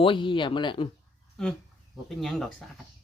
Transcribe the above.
ยเหี่ยมาเลย บ่เป็นหยังดอกสะอาด